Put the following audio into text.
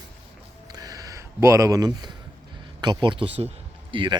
Bu arabanın kaportası iğrenç.